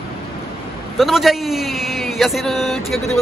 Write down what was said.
どんどもじゃい痩せる企画でご